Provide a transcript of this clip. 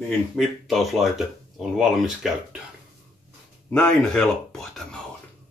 Niin mittauslaite on valmis käyttöön. Näin helppoa tämä on.